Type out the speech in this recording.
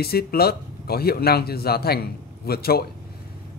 Plus có hiệu năng trên giá thành vượt trội.